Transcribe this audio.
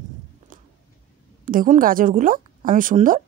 দেখুন গাজরগুলো আমি সুন্দর।